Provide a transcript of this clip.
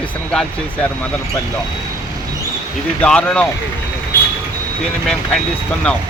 Call చేశారు మదనపల్లిలో. ఇది దారుణం. దీన్ని మేము ఖండిస్తున్నాం.